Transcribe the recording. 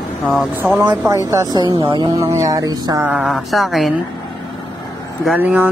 Gusto ko lang ipakita sa inyo yung nangyari sa akin. Galing ako.